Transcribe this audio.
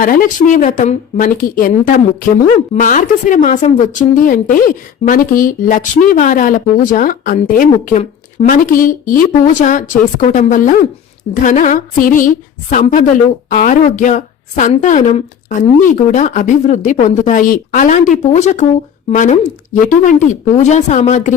వరలక్ష్మీ వ్రతం మనకి ఎంత ముఖ్యమో, మార్గశిర మాసం వచ్చింది అంటే మనకి లక్ష్మీ వారాల పూజ అంతే ముఖ్యం. మనకి ఈ పూజ చేసుకోవటం వల్ల ధన, సిరి, సంపదలు, ఆరోగ్య, సంతానం అన్నీ కూడా అభివృద్ధి పొందుతాయి. అలాంటి పూజకు మనం ఎటువంటి పూజా సామాగ్రి